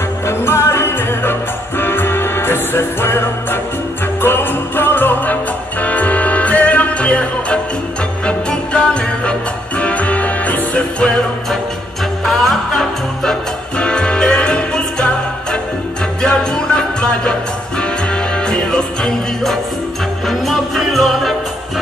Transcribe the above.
Marineros que se fueron con Colón, que era un viejo bucanero, y se fueron a Calcuta en busca de algunas playas, y los indios motilones.